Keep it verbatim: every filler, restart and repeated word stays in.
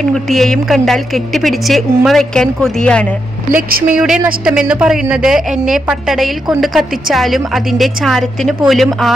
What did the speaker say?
പെൺകുട്ടിയെയും കണ്ടാൽ കെട്ടിപ്പിടിച്ച് ഉമ്മ വയ്ക്കാൻ കൊതിയാണ്. ലക്ഷ്മിയുടെ നഷ്ടമെന്ന് പറയുന്നത് എന്നെ പട്ടടയിൽ കൊണ്ട് കത്തിച്ചാലും അതിന്റെ ചാരത്തിന് പോലും ആ